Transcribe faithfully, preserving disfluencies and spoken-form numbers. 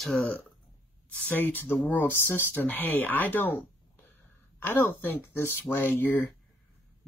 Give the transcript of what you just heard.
to say to the world system, hey, I don't, I don't think this way. You're,